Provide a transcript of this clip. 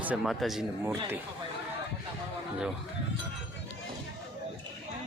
છે માતાજીની મૂર્તિ જો.